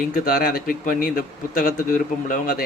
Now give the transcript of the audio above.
Link தரேன். அதை click பண்ணி இந்த புத்தகத்துக்கு விருப்பம் உள்ளவங்க அதை.